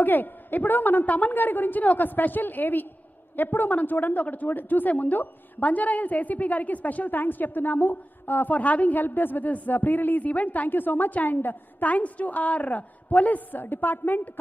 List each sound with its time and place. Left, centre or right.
0.0 s speech: left